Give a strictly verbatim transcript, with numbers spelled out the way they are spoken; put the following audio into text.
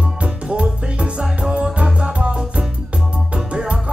For things I know not about. They are.